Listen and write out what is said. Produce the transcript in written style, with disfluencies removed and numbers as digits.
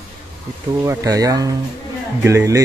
Itu ada yang gelele.